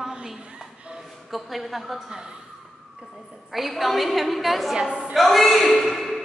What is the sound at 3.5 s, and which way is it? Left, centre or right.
A woman's voice, centre.